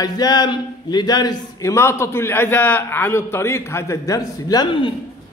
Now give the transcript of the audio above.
عزام لدرس إماطة الأذى عن الطريق. هذا الدرس لم